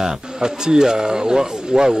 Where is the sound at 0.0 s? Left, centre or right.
Right.